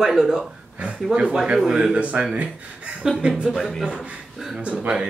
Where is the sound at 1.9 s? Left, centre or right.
Right.